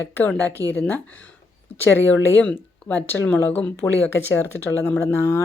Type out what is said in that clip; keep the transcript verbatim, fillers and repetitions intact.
ഒക്കെ ഉണ്ടാക്കിയിരുന്ന ചെറിയ ഉള്ളിയും വറ്റൽ മുളകും പുളിയൊക്കെ ചേർത്തിട്ടുള്ള നമ്മുടെ നാ.